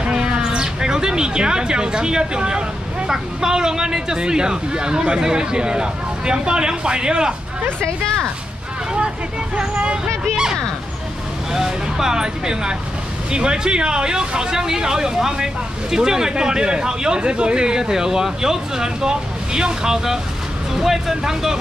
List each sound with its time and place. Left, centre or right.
0.0 s a sound: right
3.1 s speech: centre
11.5 s speech: centre